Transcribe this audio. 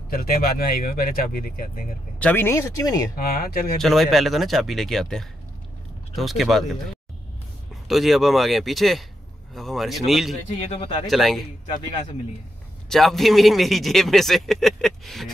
चलते हैं बाद में हाईवे में, पहले चाबी लेके आते हैं घर पे। चाबी नहीं है? सच्ची में नहीं है? हाँ चल घर। चलो भाई पहले तो ना चाबी लेके आते हैं, तो उसके बाद करते हैं। तो जी अब हम आ गए हैं पीछे, अब हमारे सुनील जी ये तो बता दे चलाएंगे। चाबी कहाँ से मिली है? चाबी मिली मेरी जेब में से।